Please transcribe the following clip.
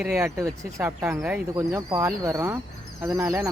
கீரையாட்டு வச்சு சாப்பிட்டாங்க. இது கொஞ்சம் பால் வரும். அதனால்.